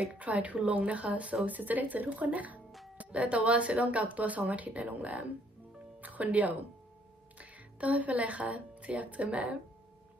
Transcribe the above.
Try to ลงนะคะ so ซิจะได้เจอทุกคนนะคะ แต่ว่าซิต้องกักตัว2 อาทิตย์ในโรงแรม คนเดียว แต่ไม่เป็นไรค่ะซิอยากเจอแม่